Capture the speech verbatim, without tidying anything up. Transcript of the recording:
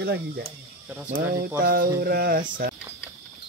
Lagi ya. Mau tahu rasa.